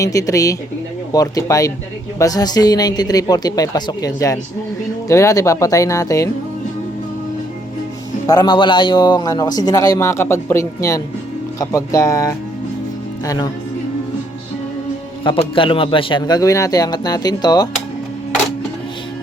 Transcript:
93 45. Basta si 93 45 pasok yan dyan. Gawin natin, papatay natin. Para mawala yung ano, kasi di na kayo makakapag-print niyan kapag ka lumabas yan. Gagawin natin, angat natin to.